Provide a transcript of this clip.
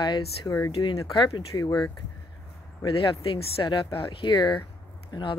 Guys who are doing the carpentry work, where they have things set up out here and all.